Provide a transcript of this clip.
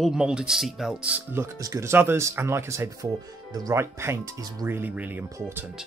All moulded seatbelts look as good as others, and like I said before, the right paint is really, really important.